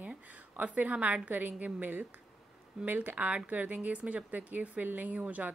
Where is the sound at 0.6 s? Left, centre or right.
Right.